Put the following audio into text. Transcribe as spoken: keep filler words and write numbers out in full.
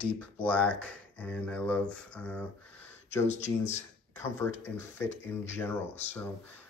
Deep black, and I love uh, Joe's Jeans comfort and fit in general. So.